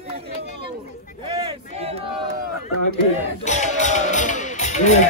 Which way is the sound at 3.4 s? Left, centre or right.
Left.